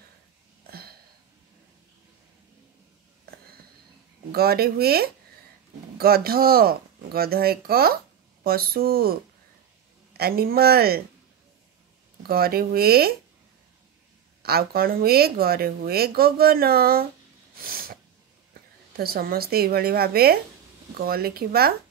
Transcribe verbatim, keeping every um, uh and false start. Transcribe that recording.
ଗରେ ହୁଏ ଗଧ। ଗଧ ଏକ ପଶୁ, ଆନିମଲ। ଗରେ ହୁଏ ଆଉ କ'ଣ ହୁଏ? ଗରେ ହୁଏ ଗଗନ। ତ ସମସ୍ତେ ଏଇଭଳି ଭାବେ ଗ ଲେଖିବା।